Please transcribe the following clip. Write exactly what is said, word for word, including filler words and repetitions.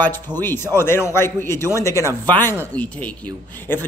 Police. Oh, they don't like what you're doing? They're gonna violently take you. If a